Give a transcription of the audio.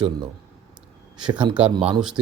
জন্য সেখানকার মানুষদের।